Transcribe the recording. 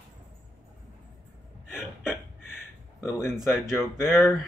Little inside joke there.